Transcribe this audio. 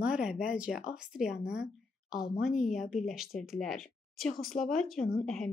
Onlar əvvəlcə Avstriyanı Almaniyaya birləşdirdilər. Çexoslovakiyanın.